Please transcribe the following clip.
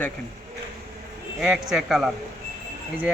দেখেন এক check colour, এই যে।